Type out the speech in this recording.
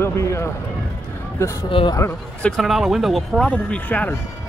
Will be this, I don't know, $600 window will probably be shattered.